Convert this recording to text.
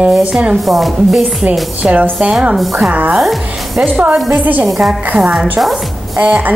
יש לנו פה ביסלי של אוסם המוכר, ויש פה עוד ביסלי שנקרא קראנצ'וס.